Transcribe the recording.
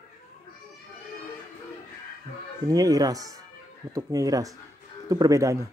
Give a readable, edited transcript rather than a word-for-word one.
Ininya iras, bentuknya iras. Itu perbedaannya.